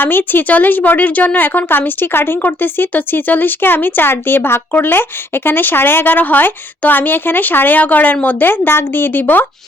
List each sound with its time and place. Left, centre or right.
0.0 s speech: left